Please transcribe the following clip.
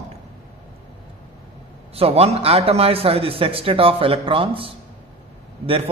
So one atom has the sextet of electrons. Therefore,